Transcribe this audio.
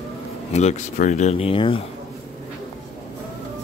Looks pretty good here.